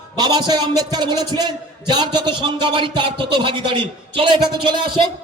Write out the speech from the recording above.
বাবা সাহেব আম্বেদকর বলেছিলেন, যার যত সংখ্যা বাড়ি তার তত ভাগিদারি। চলো এটাতে চলে আসো।